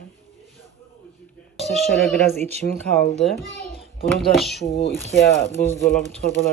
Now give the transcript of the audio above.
İşte şöyle biraz içim kaldı. Bunu da şu IKEA buzdolabı torbaları.